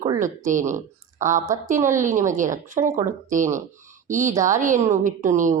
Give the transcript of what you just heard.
ಕೊಳ್ಳುತ್ತೇನೆ. ಆಪತ್ತಿನಲ್ಲಿ ನಿಮಗೆ ರಕ್ಷಣೆ ಕೊಡುತ್ತೇನೆ. ಈ ದಾರಿಯನ್ನು ಬಿಟ್ಟು ನೀವು.